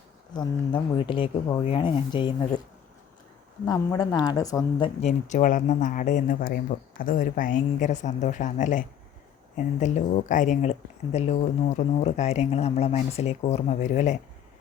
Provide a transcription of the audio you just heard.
സ്വന്തം വീട്ടിലേക്ക് പോവുകയാണ് ഞാൻ ചെയ്യുന്നത്. നമ്മുടെ നാട്, സ്വന്തം ജനിച്ചു വളർന്ന നാട് എന്ന് പറയുമ്പോൾ അതൊരു ഭയങ്കര സന്തോഷമാണല്ലേ. എന്തെല്ലോ കാര്യങ്ങൾ, എന്തെല്ലോ നൂറ് നൂറ് കാര്യങ്ങൾ നമ്മളെ മനസ്സിലേക്ക് ഓർമ്മ വരും അല്ലേ.